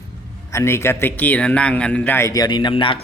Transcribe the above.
อันนี้ก็ตะกี้นะนั่งอันได้ เดี๋ยวนี้น้ำหนัก